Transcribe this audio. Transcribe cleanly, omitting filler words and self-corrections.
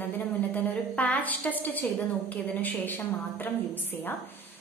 അതിന് മുന്നേ തന്നെ ഒരു പാച്ച് ടെസ്റ്റ് ചെയ്ത് നോക്കിയതിനു ശേഷം മാത്രം യൂസ് ചെയ്യാം.